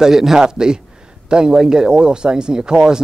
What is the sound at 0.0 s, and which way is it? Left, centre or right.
A man's voice, centre.